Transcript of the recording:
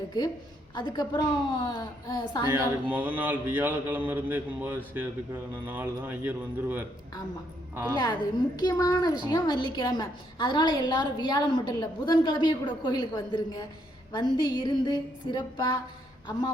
இருக்குது. அதுக்கப்புறம் சாயங்காலம் அதுக்கு முத நாள் வியாழக்கிழமை இருந்தே கும்பாபிஷேகத்துக்கான நாள் தான் ஐயர் வந்துடுவார். ஆமாம், இல்லை அது முக்கியமான விஷயம் வெள்ளிக்கிழமை. அதனால் எல்லாரும் வியாழன் மட்டும் இல்லை, புதன்கிழமையே கூட கோயிலுக்கு வந்துருங்க. வந்து இருந்து சிறப்பாக அம்மா.